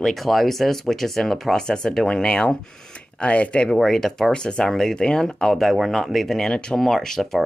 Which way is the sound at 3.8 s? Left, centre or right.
Centre.